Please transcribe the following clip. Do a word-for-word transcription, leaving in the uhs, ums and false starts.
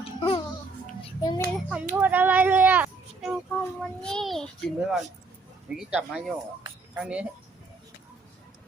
ยังไม่ได้สำรวจอะไรเลยอ่ะเป็นความวันนี้ กินไว้ก่อนอย่างนี้จับไม้โยกอะข้างนี้